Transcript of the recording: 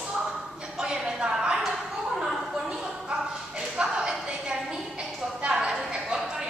Ja ojennetaan aina kokonaan koko nilkka. Eli kato, ettei käy niin, että tuot täällä, eli kolkkari.